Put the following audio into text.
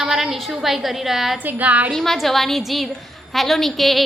અમારા નિશુભાઈ કરી રહ્યા છે ગાડીમાં જવાની જીદ. હેલો નિકે.